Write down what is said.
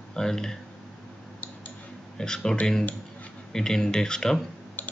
I'll export it in desktop.